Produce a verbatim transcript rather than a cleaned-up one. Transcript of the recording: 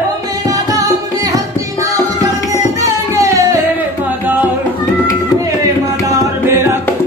मेरा दाम ने हस्ती ना उजड़ने देंगे। मेरे मदार मेरे मदार मेरा।